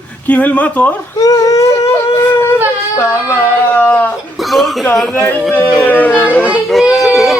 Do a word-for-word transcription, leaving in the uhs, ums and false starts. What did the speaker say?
কি হইল মা তোর? বাবা, মোক গাঙাইছে।